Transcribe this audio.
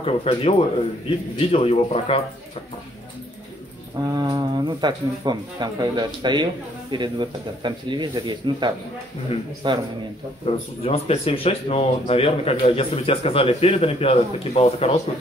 Выходил, видел его прокат? Ну так, мельком, там когда стою перед выходом, там телевизор есть, ну так, пару моментов. 95-76, но, наверное, когда, если бы тебе сказали перед Олимпиадой такие баллы за короткую,